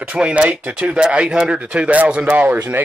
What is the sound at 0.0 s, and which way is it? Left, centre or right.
Speech, right.